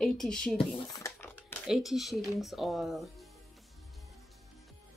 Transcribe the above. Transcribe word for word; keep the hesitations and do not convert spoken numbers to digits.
eighty shillings. eighty shillings or.